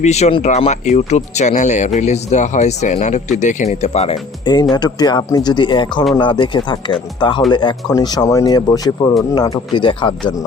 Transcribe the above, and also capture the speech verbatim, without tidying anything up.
Vision drama YouTube চ্যানেলে release দেওয়া হয়েছে, নাটকটি দেখে নিতে পারেন। এই নাটকটি আপনি যদি এখনও না দেখে থাকেন, তাহলে এক্ষুনি সময় নিয়ে বসে পড়ুন নাটকটি দেখার জন্য।